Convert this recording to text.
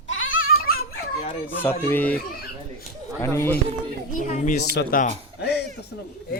सात्विक आणि मी स्वतः.